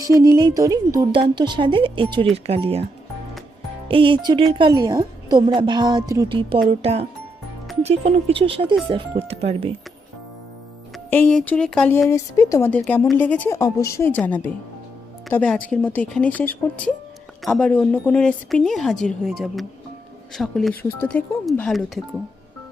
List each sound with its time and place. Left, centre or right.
0.0 s a woman's voice: centre
3.8 s a woman's voice: right
10.9 s a woman's voice: centre